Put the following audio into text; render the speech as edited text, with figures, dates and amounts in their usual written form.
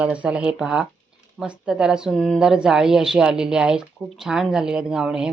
असाल, हे पहा, मस्त त्याला सुंदर जाळी अशी आलेली आहे. खूप छान झालेले आहेत घावणे हे.